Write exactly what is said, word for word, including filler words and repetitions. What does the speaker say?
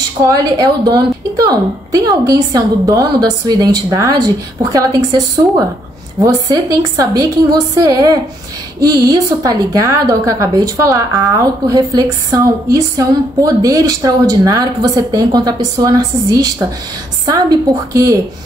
Escolhe é o dono. Então, tem alguém sendo dono da sua identidade, porque ela tem que ser sua. Você tem que saber quem você é. E isso tá ligado ao que eu acabei de falar, a autorreflexão. Isso é um poder extraordinário que você tem contra a pessoa narcisista. Sabe por quê?